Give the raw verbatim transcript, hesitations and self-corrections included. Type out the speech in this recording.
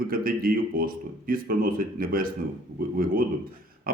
Викликати дію посту. Піст приносить небесну вигоду, а